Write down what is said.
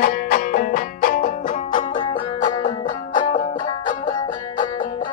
(no speech)